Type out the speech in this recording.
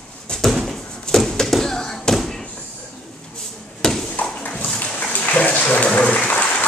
Catch on the hook.